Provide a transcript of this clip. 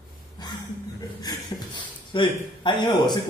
所以啊，因为我是。